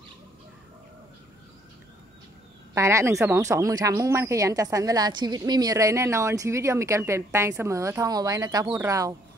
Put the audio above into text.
ไปละหนึ่งสมองสองมือทำมุ่งมั่นขยันจัดสรรเวลาชีวิตไม่มีอะไรแน่นอน ชีวิตย่อมมีการเปลี่ยนแปลงเสมอท่องเอาไว้นะจ๊ะพวกเรา